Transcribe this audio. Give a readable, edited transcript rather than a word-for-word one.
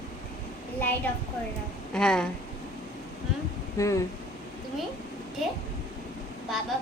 Light off করে দাও। হ্যাঁ। হুম। হুম। তুমি উঠে বাবা।